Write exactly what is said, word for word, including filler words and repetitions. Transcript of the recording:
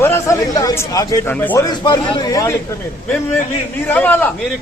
ఎవరు అసలు ఇలా? పోలీస్ పార్టీలు ఏంది? మేము మీ- మీ- మీరా వాళ్ళా?